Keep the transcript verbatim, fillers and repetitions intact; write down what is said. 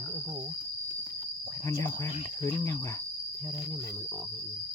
เออโบ มันเดียวกันขึ้นยังวะ แถวได้เนี่ยหมองมันออกนี่